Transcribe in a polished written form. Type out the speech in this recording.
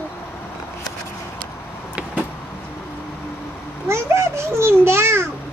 Where's that hanging down?